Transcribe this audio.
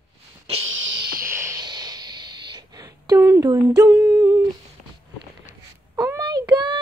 Dun dun dun. Oh my god.